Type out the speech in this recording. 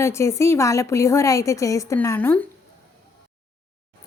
వచ్చేసి ఇవాళ పులిహోర అయితే చేస్తున్నాను.